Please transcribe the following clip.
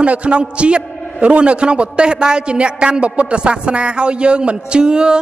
នៅក្នុងជាតិ រស់នៅក្នុងប្រទេសដែលជាអ្នកកាន់ពុទ្ធសាសនា ហើយយើងមិនជឿ។